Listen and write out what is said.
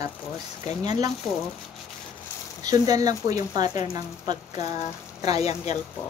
Tapos, ganyan lang po. Sundan lang po yung pattern ng pagka-triangle po.